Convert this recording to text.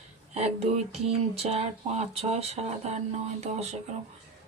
1 2 3 4 5 6 7 8 9 10 11।